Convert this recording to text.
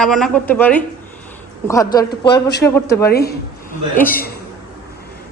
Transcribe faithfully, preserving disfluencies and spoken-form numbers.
বান্না করতে পারি, ঘর দুয়ার একটু পয় পরিষ্কার করতে পারি। ইস।